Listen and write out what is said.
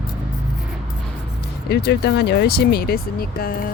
일주일 동안 열심히 일했으니까.